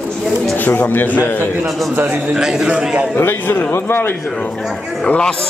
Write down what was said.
Se zaměří. Na tom zařízení. Laser, on má laser. Las.